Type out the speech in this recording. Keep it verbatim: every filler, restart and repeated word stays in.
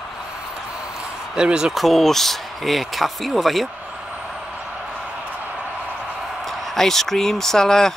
There is of course a cafe over here. Ice cream seller.